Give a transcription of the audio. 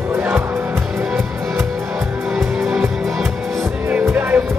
Żyję w kraju,